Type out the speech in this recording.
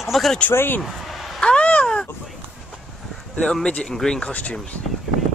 Oh my god, a train! Ah! Little midget in green costumes.